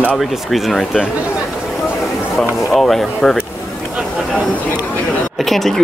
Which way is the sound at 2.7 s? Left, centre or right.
Centre.